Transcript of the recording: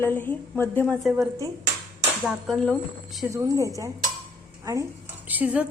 आपल्याला ही मध्यम आचेवरती झाकण लावून शिजवून घ्यायचे आहे आणि शिजत.